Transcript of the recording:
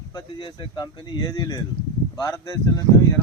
ఉత్పత్తి చేసే కంపెనీ ఏదీ లేదు. భారతదేశంలో మేము.